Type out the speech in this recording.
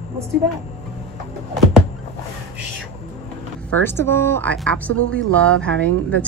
Let's do that. First of all, I absolutely love having the